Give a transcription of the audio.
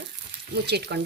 ಮುಚ್ಚಿಟ್ಕೊಂಡು.